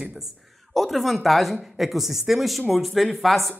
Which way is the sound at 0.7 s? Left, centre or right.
Centre.